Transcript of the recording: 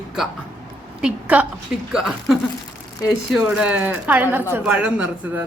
ടിക്ക. ടിക്ക യേശുവിടെ പഴം നിറച്ചത്. പഴം നിറച്ചത്.